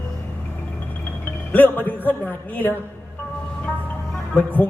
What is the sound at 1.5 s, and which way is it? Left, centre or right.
Speech, left.